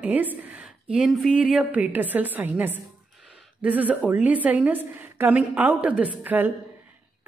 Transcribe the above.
Is inferior petrosal sinus. This is the only sinus coming out of the skull.